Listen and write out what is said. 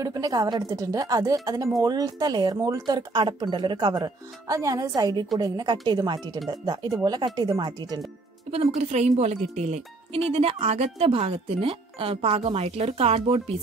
ഉടുപ്പിന്റെ cover എടുത്തിട്ടുണ്ട്. അതിന്റെ മുകളിലത്തെ ലെയർ, മുകളിലത്തെ ഒരു അടപ്പുണ്ടല്ലോ, ഒരു കവർ, അത് ഞാൻ സൈഡിൽ കൂടെ ഇങ്ങനെ കട്ട് ചെയ്ത് മാറ്റിയിട്ടുണ്ട്. ഇതാ ഇതുപോലെ കട്ട് ചെയ്ത് മാറ്റിയിട്ടുണ്ട്. ഇപ്പം നമുക്കൊരു ഫ്രെയിം പോലെ കിട്ടിയില്ലേ. ഇനി ഇതിന്റെ അകത്തെ ഭാഗത്തിന് പാകമായിട്ടുള്ള ഒരു കാർഡ്ബോർഡ് പീസ്.